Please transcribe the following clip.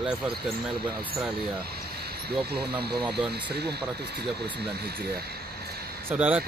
Laverton, Melbourne, Australia, 26 Ramadan 1439 Hijriah. Saudaraku